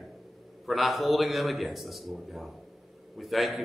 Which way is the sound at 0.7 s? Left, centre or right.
Centre.